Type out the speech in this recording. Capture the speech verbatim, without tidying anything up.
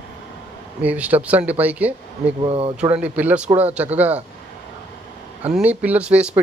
మీ steps అండి పైకి. మీకు చూడండి, పిల్లర్స్ కూడా చక్కగా అన్ని పిల్లర్స్ వేసి.